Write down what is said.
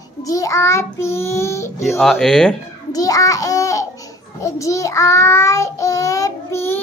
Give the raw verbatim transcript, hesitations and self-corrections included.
G I P D R A D I A G I A P.